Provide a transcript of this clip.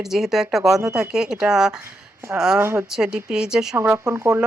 যেহেতু একটা গন্ধ থাকে, এটা হচ্ছে ডিপ ফ্রিজে সংরক্ষণ করলেও।